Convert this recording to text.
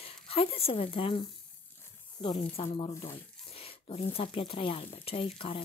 Haideți să vedem dorința numărul 2. Dorința pietrei albe. Cei care